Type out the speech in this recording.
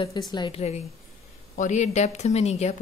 Surface light रह गई और ये डेप्थ में नहीं गया।